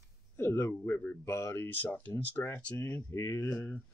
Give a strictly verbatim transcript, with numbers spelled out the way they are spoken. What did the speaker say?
Hello everybody, Shocking Scratching here.